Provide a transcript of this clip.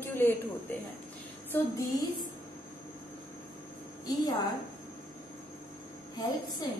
Circulate होते हैं। So these ER helps in.